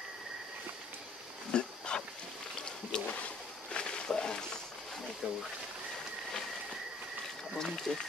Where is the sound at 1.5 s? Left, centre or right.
Left.